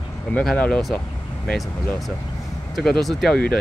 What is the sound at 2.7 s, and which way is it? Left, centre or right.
Speech, centre.